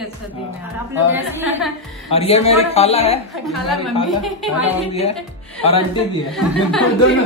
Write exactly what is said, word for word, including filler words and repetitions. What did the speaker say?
अच्छा दिन है। और, और ये मेरी खाला है, खाला मम्मी, खाला मम्मी है और आंटी भी है। दोनों।